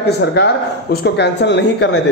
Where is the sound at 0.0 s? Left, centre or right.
Left.